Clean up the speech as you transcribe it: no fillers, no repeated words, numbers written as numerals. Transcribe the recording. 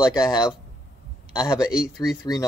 Like I have an 8339.